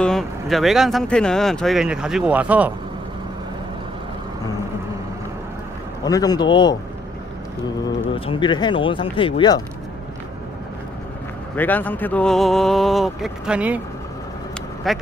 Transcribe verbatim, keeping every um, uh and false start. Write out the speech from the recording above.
이제 외관 상태는 저희가 이제 가지고 와서 음, 어느 정도 그 정비를 해 놓은 상태이고요. 외관 상태도 깨끗하니.